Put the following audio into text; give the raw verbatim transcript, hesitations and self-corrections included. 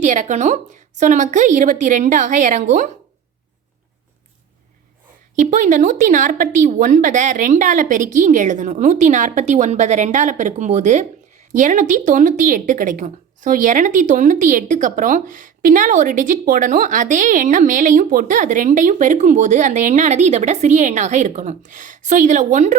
இறக்கணும். ஸோ நமக்கு இருபத்தி ரெண்டாக இறங்கும். இப்போ இந்த நூற்றி நாற்பத்தி ஒன்பதை ரெண்டால் பெருக்கி இங்கே எழுதணும். நூற்றி நாற்பத்தி ஒன்பதை ரெண்டால் பெருக்கும்போது இரநூத்தி தொண்ணூற்றி எட்டு கிடைக்கும். ஸோ இரநூத்தி தொண்ணூற்றி எட்டுக்கு அப்புறம் பின்னால் ஒரு டிஜிட் போடணும். அதே எண்ணம் மேலேயும் போட்டு அது ரெண்டையும் பெருக்கும்போது அந்த எண்ணானது இதை விட சிறிய எண்ணாக இருக்கணும். ஸோ இதில் ஒன்று.